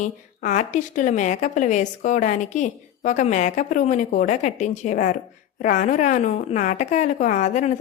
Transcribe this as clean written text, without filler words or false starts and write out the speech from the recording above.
ఆర్టిస్టుల మేకప్లు వేసుకోవడానికి ఒక మేకప్ రూముని కూడా కట్టించేవారు. రాను రాను నాటకాలకు ఆదరణ.